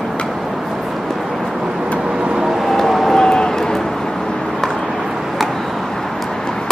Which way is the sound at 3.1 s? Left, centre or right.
Centre.